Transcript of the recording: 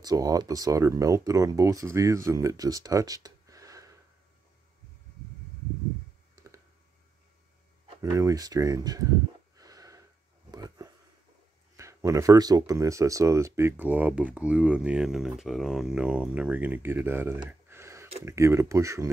So hot the solder melted on both of these and it just touched. Really strange. But when I first opened this, I saw this big glob of glue on the end and I thought, oh no, I'm never going to get it out of there. I'm going to give it a push from the